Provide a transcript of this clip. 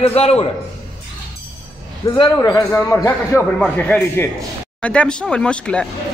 للضرورة للضرورة خرجنا ال marché، هكا شوف ال marché خالي شيء. مدام، شنو المشكلة؟